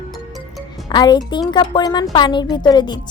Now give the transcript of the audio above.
আর এই 3 কাপ পরিমাণ পানির ভিতরে দিচ্ছি।